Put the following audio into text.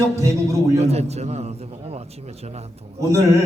대국으로 올려놓은 어제 전화 안 오더만 오늘 아침에 전화 한 통. 오늘.